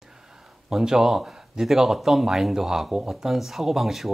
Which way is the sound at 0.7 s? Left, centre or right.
Centre.